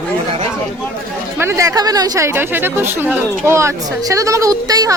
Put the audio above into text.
মানে দেখাবেন ওই শাড়িটা, ওই শাড়িটা খুব সুন্দর। ও আচ্ছা, সেটা তোমাকে উঠতেই হবে।